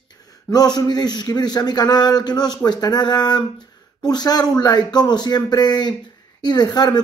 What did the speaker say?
No os olvidéis suscribirse a mi canal, que no os cuesta nada, pulsar un like como siempre y dejarme.